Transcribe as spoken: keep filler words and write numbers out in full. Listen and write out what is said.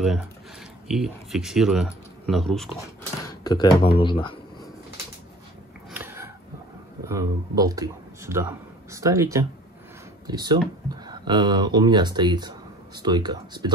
И фиксируя нагрузку, какая вам нужна. Болты сюда ставите, и все. У меня стоит стойка с педалом.